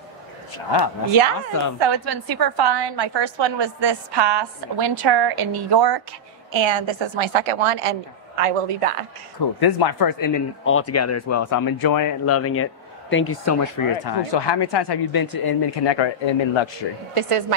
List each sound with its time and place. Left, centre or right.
0.7 s speech: left
1.8 s a woman's voice: right
9.6 s speech: left
10.6 s speech: left
14.0 s a man's voice: left
17.1 s a woman's voice: right